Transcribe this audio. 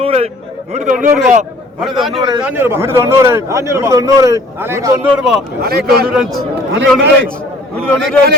190 രൂപ, 190, 190, 190, 190 രൂപ, 195, 195, 195.